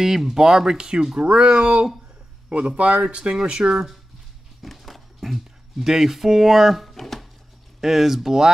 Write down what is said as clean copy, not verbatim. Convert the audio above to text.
Barbecue grill with a fire extinguisher. Day 4 is black.